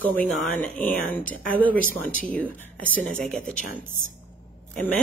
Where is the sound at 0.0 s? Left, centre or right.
Centre.